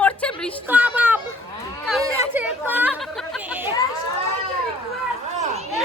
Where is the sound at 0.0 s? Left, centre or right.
Centre.